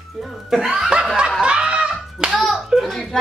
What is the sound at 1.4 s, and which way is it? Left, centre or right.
Snicker, centre.